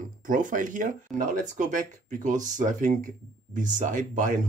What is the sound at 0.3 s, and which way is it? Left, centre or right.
Speech, right.